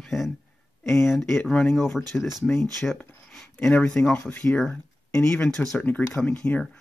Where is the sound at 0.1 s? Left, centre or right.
Centre.